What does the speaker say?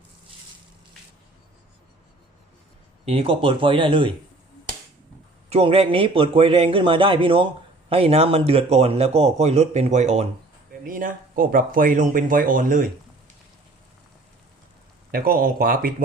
ทีนี้ก็เปิดไฟได้เลย ช่วงแรกนี้เปิดไฟแรงขึ้นมาได้พี่น้อง ให้น้ำมันเดือดก่อนแล้วก็ค่อยลดเป็นไฟอ่อน แบบนี้นะ ก็ปรับไฟลงเป็นไฟอ่อนเลย แล้วก็เอาขวาปิด